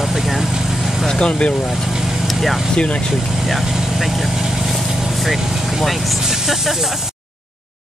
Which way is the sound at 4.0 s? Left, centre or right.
Centre.